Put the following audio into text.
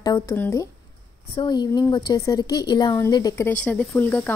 అవుతుంది. So evening వచ్చేసరికి ఇలా ఉంది డెకరేషన్ అది ఫుల్గా.